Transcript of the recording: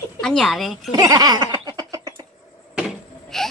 Anyari?